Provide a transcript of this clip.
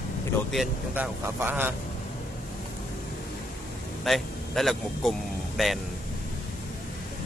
Thì đầu tiên chúng ta cùng khám phá ha. Đây là một cụm đèn.